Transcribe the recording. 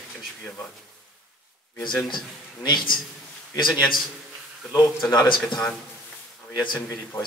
Im Spiel waren. Wir sind nicht, wir sind jetzt gelobt und alles getan, aber jetzt sind wir die Preußen.